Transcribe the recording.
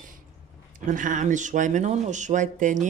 أنا حاعمل شوي منهم وشوي التانيين.